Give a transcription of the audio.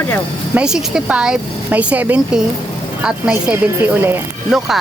May 65, may 70, at may 70 uli. Local.